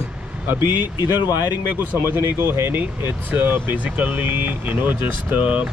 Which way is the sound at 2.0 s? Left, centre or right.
Right.